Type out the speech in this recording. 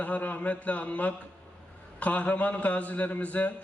Daha rahmetle anmak, kahraman gazilerimize.